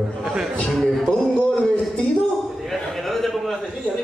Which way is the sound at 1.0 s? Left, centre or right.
Centre.